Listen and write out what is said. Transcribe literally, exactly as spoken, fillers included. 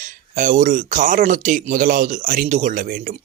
ஒரு காரணத்தை முதலாவது அறிந்து கொள்ள வேண்டும்.